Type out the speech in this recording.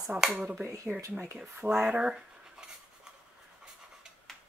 Off a little bit here to make it flatter.